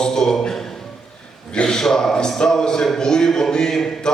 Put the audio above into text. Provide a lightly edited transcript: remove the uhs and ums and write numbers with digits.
Вірша. І сталося, як були вони.